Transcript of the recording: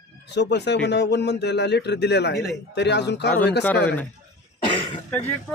सोपल साहेबांना वन मंत्रालयाला लेटर दिलेला आहे, तरी अजून कारवाई कसं काय कारवाई नाही? त्याची एक.